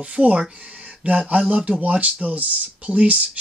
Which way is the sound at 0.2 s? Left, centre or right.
Right.